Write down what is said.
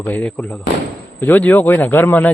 ભાઈ, એક લગાવ. જોજો, કોઈના ઘરમાં ના.